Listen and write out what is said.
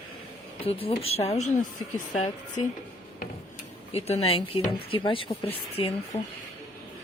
Тут взагалі вже настільки секцій. І тоненький, він такий, бач, попри стінку.